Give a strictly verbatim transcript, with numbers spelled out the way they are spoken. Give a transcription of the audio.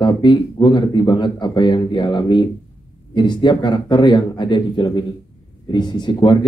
Tapi gue ngerti banget apa yang dialami jadi setiap karakter yang ada di film ini. Dari sisi keluarga.